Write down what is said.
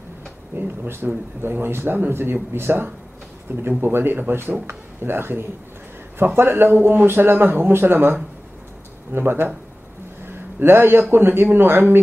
Okay, lepas tu orang Islam, lepas tu dia pisah, tu berjumpa balik lepas tu ila akhirih. Faqalat lahu Ummu Salamah, Ummu Salamah, nampak tak? La yakun ibnu.